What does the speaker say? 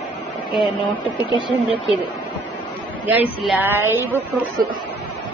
Okay, notification check ചെയ്ത് guys, live proof.